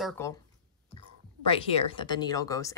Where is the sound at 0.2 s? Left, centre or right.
Centre.